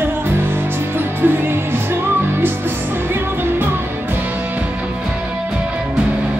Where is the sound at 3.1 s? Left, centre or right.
Right.